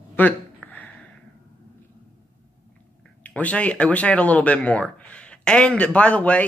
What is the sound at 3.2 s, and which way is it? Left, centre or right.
Speech, centre.